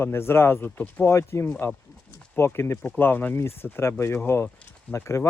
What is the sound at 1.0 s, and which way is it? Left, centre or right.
Speech, left.